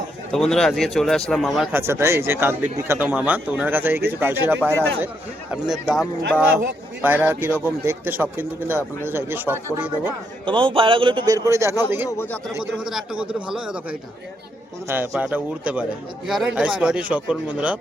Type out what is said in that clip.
তো বন্ধুরা, আজকে চলে আসলাম মামার খাঁচাতে। এই যে কাকদ্বীপ বিখ্যাত মামা, তো ওনার কাছে এই কিছু কালশিরা পায়রা আছে। আপনাদের দাম বা পায়রা কীরকম দেখতে সব কিন্তু কিন্তু আপনাদের আজকে শখ করিয়ে দেবো। তো মামু, পায়রাগুলো একটু বের করে দেখাও দেখি। একটা কদুর ভালো, দেখো এটা। হ্যাঁ, পায়রাটা উড়তে পারে। হাইস কোয়ালিটি শখ করুন বন্ধুরা।